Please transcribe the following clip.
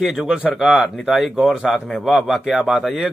ये जुगल सरकार निताई गौर साथ में, वाह वाह क्या बात है। ये।